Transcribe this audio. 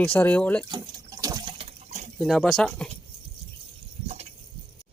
Sariwa ulit. Binabasa.